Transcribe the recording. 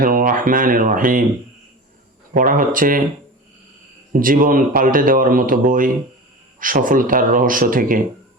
রহমান রহিম। পড়া হচ্ছে জীবন পাল্টে দেওয়ার মতো বই সফলতার রহস্য থেকে।